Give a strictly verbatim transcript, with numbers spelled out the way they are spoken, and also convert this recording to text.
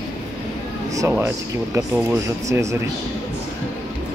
Салатики вот готовые уже, цезарь.